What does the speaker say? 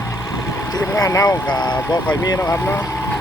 ทีมงานเฮาก็บ่ค่อยมีเนาะครับเนาะ